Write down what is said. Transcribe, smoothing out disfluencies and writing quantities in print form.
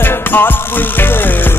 Heartbreaker.